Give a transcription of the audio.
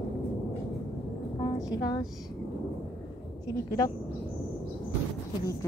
ゴシゴシ。ちびくろ。ちびく。